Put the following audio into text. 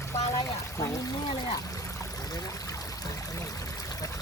ปลาอะไรอ่ะปลานิลแน่เลยอ่ะ